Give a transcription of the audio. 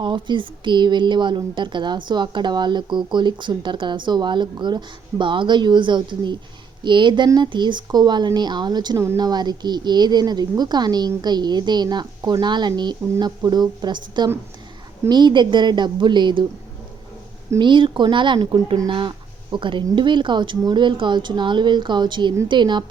ఆఫీస్కి వెళ్ళే వాళ్ళు ఉంటారు కదా, సో అక్కడ వాళ్ళకు కొలీగ్స్ ఉంటారు కదా, సో వాళ్ళకు కూడా బాగా యూజ్ అవుతుంది. ఏదన్నా తీసుకోవాలనే ఆలోచన ఉన్నవారికి ఏదైనా రింగు కానీ ఇంకా ఏదైనా కొనాలని ఉన్నప్పుడు ప్రస్తుతం మీ దగ్గర డబ్బు లేదు, మీరు కొనాలనుకుంటున్న ఒక 2000 కావచ్చు, 3000 కావచ్చు, 4000 కావచ్చు, ఎంతైనా.